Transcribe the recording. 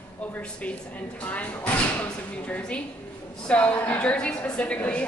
Over space and time off the coast of New Jersey. So New Jersey specifically